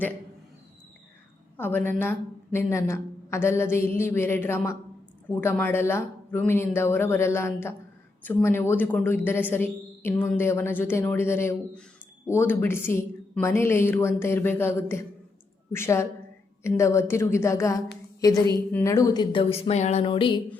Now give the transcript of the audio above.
ಅವನನ್ನ, ನಿನ್ನನ್ನ. ಅದಲ್ಲದೆ ಇಲ್ಲಿ ಬೇರೆ ಡ್ರಾಮಾ. ಊಟ ಮಾಡಲ್ಲ, ರೂಮಿನಿಂದ ಹೊರಬರಲ್ಲ ಅಂತ. ಸುಮ್ಮನೆ ಓದಿಕೊಂಡು ಇದ್ದರೆ ಸರಿ. ಇನ್ಮುಂದೆ ಅವನ ಜೊತೆ ನೋಡಿದರೆ ಓದು ಬಿಡಿಸಿ ಮನೇಲೇ ಇರು ಅಂತ ಇರಬೇಕಾಗುತ್ತೆ. ಹುಷಾರ್ ಎಂದವ ತಿರುಗಿದಾಗ ಹೆದರಿ ನಡುಗುತ್ತಿದ್ದ ವಿಸ್ಮಯಾಳ ನೋಡಿ.